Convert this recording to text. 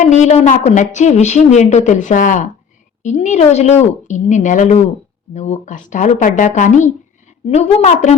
నీలో నాకు నచ్చే విషయం ఏంటో తెలుసా? ఇన్ని రోజులు, ఇన్ని నెలలు నువ్వు కష్టాలు పడ్డా కానీ నువ్వు మాత్రం.